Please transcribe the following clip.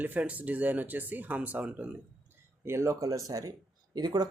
Elephants design వచ్చేసి హంస ఉంటుంది. Yellow colour sari. ఇది కూడా.